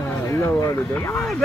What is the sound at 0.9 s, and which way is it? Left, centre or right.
Speech, left.